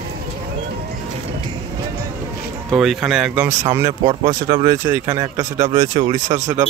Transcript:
তো এখানে একদম সামনে পরপর সেট রয়েছে, এখানে একটা সেট রয়েছে উড়িষ্যার সেট।